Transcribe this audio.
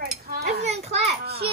Evelyn clap.